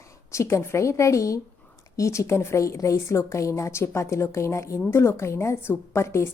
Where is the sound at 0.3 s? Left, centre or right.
Left.